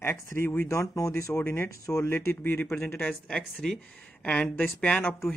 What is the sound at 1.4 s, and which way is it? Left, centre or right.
Speech, left.